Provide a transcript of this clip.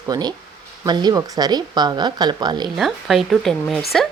కొని మళ్ళీ ఒకసారి బాగా కలపాలి. ఇలా 5 to 10 minutes.